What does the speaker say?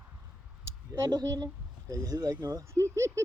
Hvad du hedder? Ja, jeg hedder ikke noget.